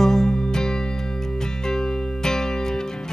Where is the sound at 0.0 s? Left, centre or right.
Centre.